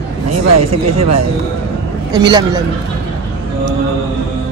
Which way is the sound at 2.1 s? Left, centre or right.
Centre.